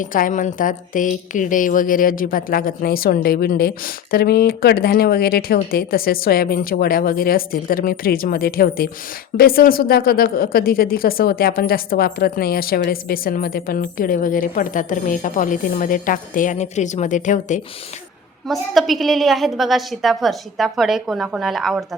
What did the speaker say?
काय म्हणतात ते किडे वगैरे अजिबात लागत नाही, सोंडे बिंडे. तर मी कडधान्य वगैरे ठेवते, तसेच सोयाबीनचे वड्या वगैरे असतील तर मी फ्रीजमध्ये ठेवते. बेसनसुद्धा कधी कधी कसं होते, आपण जास्त वापरत नाही, अशा वेळेस बेसनमध्ये पण किडे वगैरे पडतात, तर मी एका पॉलिथिनमध्ये टाकते आणि फ्रीजमध्ये ठेवते. मस्त पिकलेली आहेत बघा सीताफळ. सीताफळे कोणाकोणाला आवडतात?